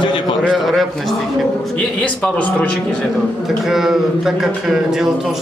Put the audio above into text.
Рэп на стихи Пушкина. Есть пару строчек из этого? Так как дело в том,